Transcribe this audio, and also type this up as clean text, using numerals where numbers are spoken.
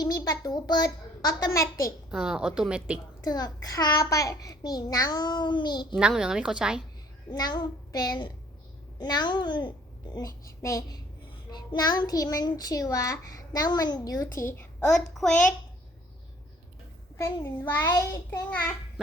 มีประตูเปิด automatic Automatic ถึงคาไปมีหนังมี หนังอย่างนี้เขาใช้ หนังเป็นหนังในหนังที่มันชื่อว่าหนังมันอยู่ที่ earthquake แผ่นดินไหวถึงไง